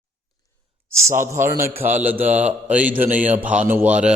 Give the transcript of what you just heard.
ಸಾಧಾರಣ ಕಾಲದ ಐದನೆಯ ಭಾನುವಾರ.